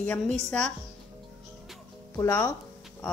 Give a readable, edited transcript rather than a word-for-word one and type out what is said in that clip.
Yummy सा पुलाव।